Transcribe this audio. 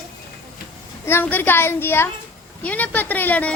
നമുക്കൊരു കാര്യം ചെയ്യാം. ഇവനിപ്പോ എത്രയിലാണ്?